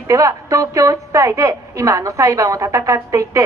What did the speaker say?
ては東京地裁で今裁判を戦っていて。